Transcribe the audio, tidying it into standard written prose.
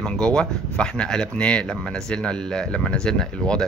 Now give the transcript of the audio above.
من جوه، فإحنا قلبناه لما نزلنا الوضع.